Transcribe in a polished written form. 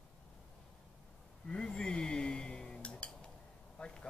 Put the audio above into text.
Hyvin. Paikka.